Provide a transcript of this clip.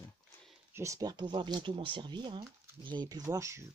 J'espère pouvoir bientôt m'en servir, hein. Vous avez pu voir, je suis